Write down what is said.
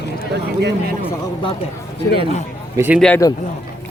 Ako dati. May sindi, idol.